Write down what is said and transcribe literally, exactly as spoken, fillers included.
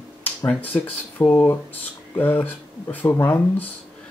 Ranked six for, uh, for runs.